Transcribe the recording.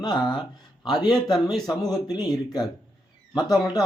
அதே தன்மை சமூகத்திலையும் இருக்காது. மற்றவங்கள்ட்ட.